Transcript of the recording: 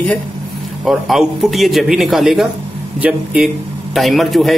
है और आउटपुट ये जब ही निकालेगा जब एक टाइमर जो है।